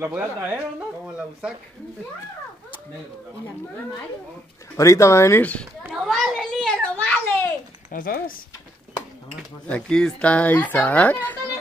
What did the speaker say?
¿La voy a traer o no? Como la USAC. Ahorita va a venir. No vale, Lía, no vale. ¿Ya sabes? Aquí está Isaac.